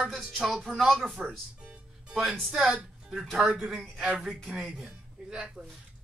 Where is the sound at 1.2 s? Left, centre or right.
Centre.